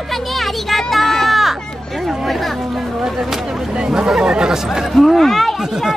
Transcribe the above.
ね、ありがとう。中川隆。はい、ありが